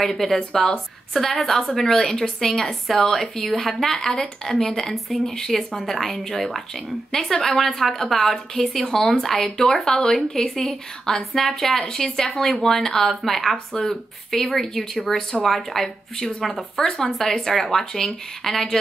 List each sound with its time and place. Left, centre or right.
0.0 s speech: centre
9.6 s speech: centre